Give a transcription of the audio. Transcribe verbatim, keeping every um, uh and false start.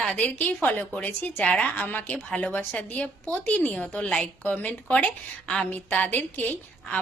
তাদেরকেই ফলো করেছি যারা আমাকে ভালোবাসা দিয়ে প্রতিনিয়ত লাইক কমেন্ট করে, আমি তাদেরকেই।